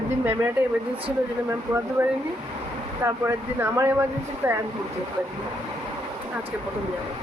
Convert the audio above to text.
একদিন ম্যামের একটা এমার্জেন্সি ছিল, ওই জন্য ম্যাম পড়াতে পারেনি। তারপরের দিন আমার এমার্জেন্সি, তাই আমি পড়তে পারিনি। আজকে প্রথম যাবো।